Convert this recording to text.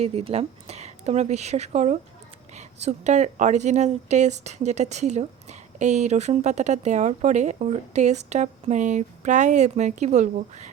দিলাম। তোমরা বিশ্বাস করো, স্যুপটার অরিজিনাল টেস্ট যেটা ছিল, এই রসুন পাতাটা দেওয়ার পরে ওর টেস্টটা মানে প্রায়, মানে কী বলবো,